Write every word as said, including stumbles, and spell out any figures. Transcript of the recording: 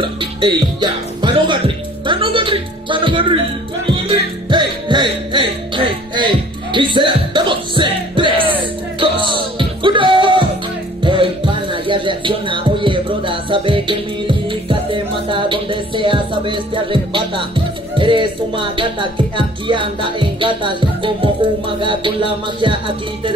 Ey, ya, mano garri, mano garri, mano garri, mano garri. Hey, hey, hey, hey, hey. Y se la damos en tres, dos, uno. Ey, pana, ya reacciona, oye, broda, sabe que mi lírica te mata donde sea, sabes, te arrebata. Eres una gata que aquí anda en gatas, no como un maga con la magia aquí te.